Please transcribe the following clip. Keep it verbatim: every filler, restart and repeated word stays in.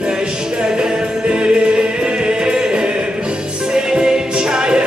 Güneşte demlerim senin çayın.